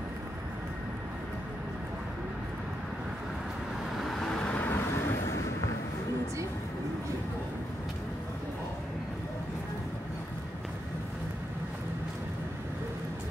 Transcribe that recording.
뭔지?